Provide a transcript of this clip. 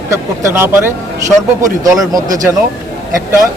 করতে না পারে, সর্বোপরি দলের মধ্যে যেন একটা